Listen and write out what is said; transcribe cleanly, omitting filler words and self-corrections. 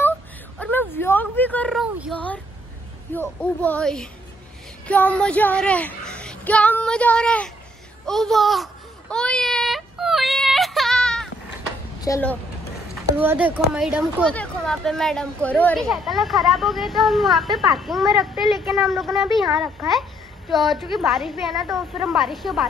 और मैं व्लॉग भी कर रहा हूँ यार। यो ओ भाई क्या मजा आ रहा है, क्या मजा आ रहा है। ओ वाह, ओ ये, ओ ये। चलो वो देखो मैडम को, देखो वहाँ पे मैडम को रो रही है। साइकिल ना खराब हो गई तो हम वहाँ पे पार्किंग में रखते हैं, लेकिन हम लोगों ने अभी यहाँ रखा है तो चूँकि बारिश भी है ना, तो फिर हम बारिश के बाद।